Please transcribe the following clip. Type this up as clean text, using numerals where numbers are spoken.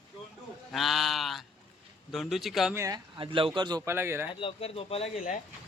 हा, धोंडूची कमी आहे. आज लवकर झोपायला गेलाय. आज लवकर झोपायला गेलाय.